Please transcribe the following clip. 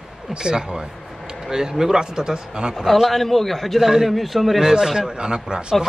Sax waay. May ku raacsantaa taas? Anaa ku Allah, ani ma oga xujadan weliba miyuu soo marin su-aashan. Anaa ku raacsan.